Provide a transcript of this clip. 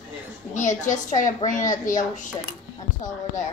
We need to just try to bring it at the ocean until we're there.